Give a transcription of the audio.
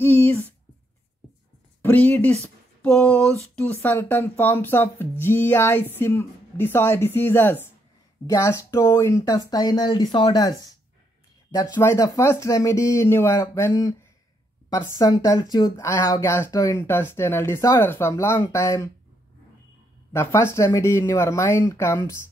Is predisposed to certain forms of GI diseases, gastrointestinal disorders. That's why the first remedy in your, when person tells you I have gastrointestinal disorders from long time, the first remedy in your mind comes.